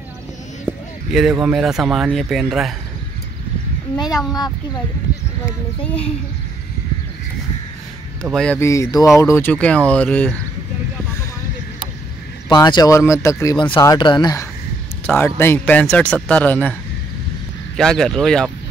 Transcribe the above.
ये देखो मेरा सामान ये पहन रहा है। मैं जाऊंगा आपकी बदले से ही। तो भाई अभी 2 आउट हो चुके हैं और 5 ओवर में तकरीबन 60 रन है, 60 नहीं 65-70 रन है। क्या कर रहे हो आप?